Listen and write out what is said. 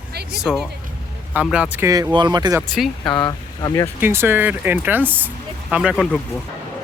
So আমরা আজকে ওয়ালমার্টে যাচ্ছি। আমি কিংসের এন্ট্রান্স, আমরা এখন ঢুকবো।